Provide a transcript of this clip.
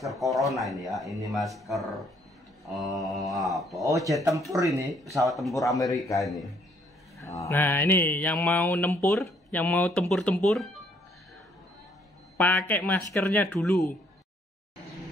Masker corona ini ya, ini masker apa? Oh, jet tempur ini, pesawat tempur Amerika ini. Nah, ini yang mau nempur, yang mau tempur-tempur, pakai maskernya dulu.